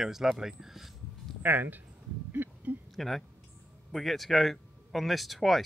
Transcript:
It was lovely. And, you know, we get to go on this twice.